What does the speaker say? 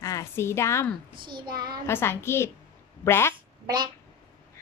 สีดำ สีดำ ภาษาอังกฤษ black Black.